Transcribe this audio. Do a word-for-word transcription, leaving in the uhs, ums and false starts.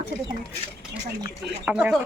আমরা।